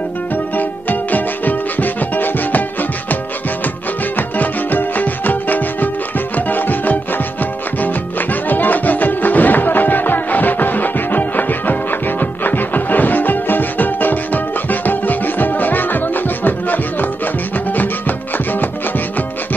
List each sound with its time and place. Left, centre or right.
0.6 s music: left
4.2 s music: left